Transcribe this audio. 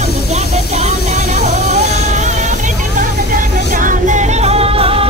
جگ چانن ہویا، پرتھی پگ جگ چانن ہویا۔